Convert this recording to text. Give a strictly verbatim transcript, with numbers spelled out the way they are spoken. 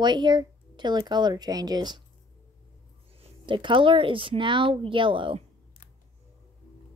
Wait here till the color changes. The color is now yellow.